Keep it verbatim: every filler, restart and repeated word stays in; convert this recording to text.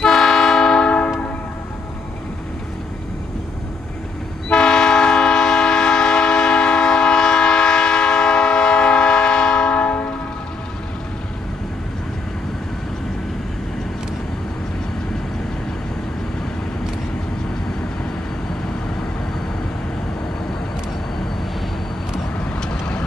(no speech)